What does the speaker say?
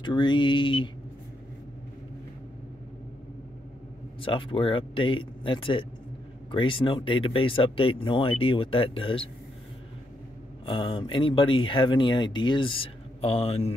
History, software update, that's it. Gracenote database update, no idea what that does. Anybody have any ideas on